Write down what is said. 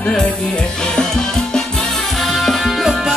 เดินเกีย